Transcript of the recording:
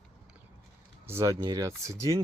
Задній ряд сидінь.